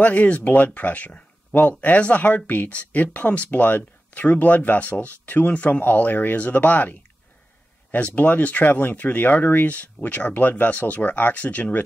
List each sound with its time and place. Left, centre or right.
0.0 s speech: left